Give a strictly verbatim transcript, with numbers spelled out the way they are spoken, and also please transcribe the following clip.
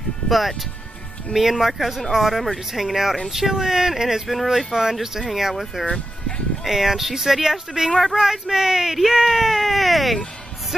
But me and my cousin Autumn are just hanging out and chilling, and it's been really fun just to hang out with her. And she said yes to being my bridesmaid! Yay!